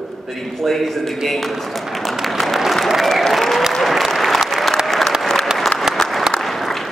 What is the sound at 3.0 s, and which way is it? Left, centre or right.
Applause, centre.